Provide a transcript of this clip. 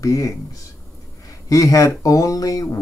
Beings. He had only